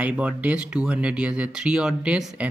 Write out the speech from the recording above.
5 odd days, 200 ইয়ার্সে 3 odd days.